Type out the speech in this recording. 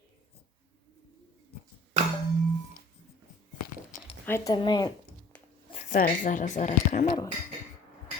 Давайте ми зараз, зараз, зараз камеру.